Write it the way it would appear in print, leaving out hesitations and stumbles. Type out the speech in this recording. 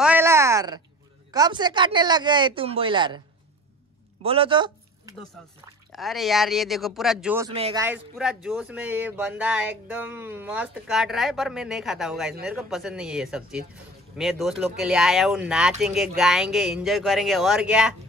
Boiler कब से काटने लग गए तुम बॉयलर, बोलो तो? 2 साल से। अरे यार ये देखो पूरा जोश में है गाइस, पूरा जोश में ये बंदा एकदम मस्त काट रहा है। पर मैं नहीं खाता हूँ गाइस, मेरे को पसंद नहीं है ये सब चीज। मैं दोस्त लोग के लिए आया हूँ, नाचेंगे गाएंगे एंजॉय करेंगे और क्या।